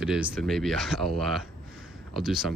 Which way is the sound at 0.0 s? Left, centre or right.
Centre.